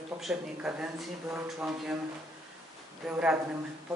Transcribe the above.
W poprzedniej kadencji był członkiem, był radnym.